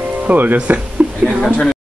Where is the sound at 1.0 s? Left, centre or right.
Right.